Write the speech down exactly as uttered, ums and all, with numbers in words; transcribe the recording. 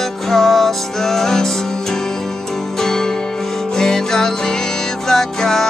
Across the sea, and I live like I.